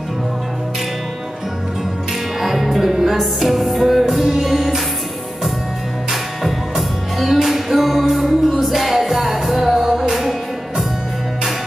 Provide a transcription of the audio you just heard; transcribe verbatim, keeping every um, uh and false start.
I put myself first and make the rules as I go.